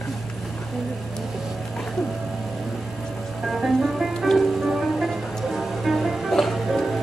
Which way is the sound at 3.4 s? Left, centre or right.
Centre.